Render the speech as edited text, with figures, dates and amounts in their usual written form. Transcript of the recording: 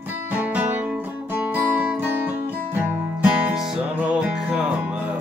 The sun will come up.